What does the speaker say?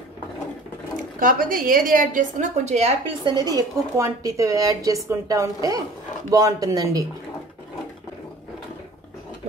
కాకపోతే ఏది యాడ్ చేసుకున్నా కొంచెం యాపిల్స్ అనేది ఎక్కువ క్వాంటిటీతో యాడ్ చేసుకుంటూ ఉంటే బాగుంటుందండి.